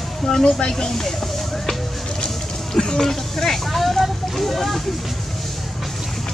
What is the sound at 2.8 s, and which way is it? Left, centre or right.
Speech, centre.